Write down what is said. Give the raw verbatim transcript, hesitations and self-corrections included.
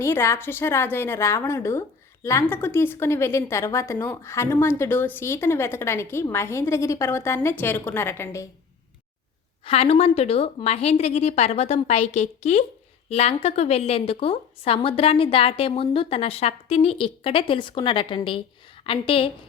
రాక్షసరాజైన రావణుడు లంకకు తీసుకుని వెళ్ళిన తర్వాతను హనుమంతుడు సీతను వెతకడానికి మహేంద్రగిరి పర్వతాన్నే చేరుకున్నారటండి. హనుమంతుడు మహేంద్రగిరి పర్వతం పైకెక్కి లంకకు వెళ్ళేందుకు సముద్రాన్ని దాటే ముందు తన శక్తిని ఇక్కడే తెలుసుకున్నాడటండి. అంటే.